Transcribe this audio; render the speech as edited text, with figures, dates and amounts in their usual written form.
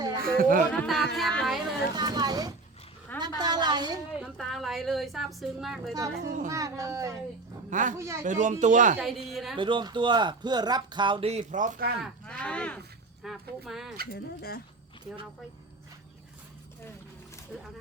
โอ้น้ำตาแทบไหลเลย น้ำตาไหล น้ำตาไหล น้ำตาไหลเลยซาบซึ้งมากเลยตอนนี้ ซาบซึ้งมากเลย ฮะไปรวมตัว ใจดีนะ ไปรวมตัวเพื่อรับข่าวดีพร้อมกัน ค่ะปุ๊มา เดี๋ยวนะเดี๋ยว เดี๋ยวเราค่อย เออเอานะ